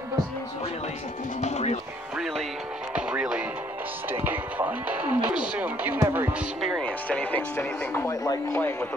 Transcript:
Really, really, really, really stinking fun. Assume you've never experienced anything quite like playing with a